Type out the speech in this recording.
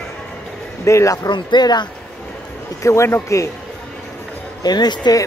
De la frontera. Y qué bueno que en este